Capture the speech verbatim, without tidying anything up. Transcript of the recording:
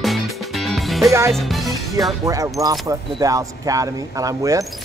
Hey guys, Pete here. We're at Rafa Nadal's Academy, and I'm with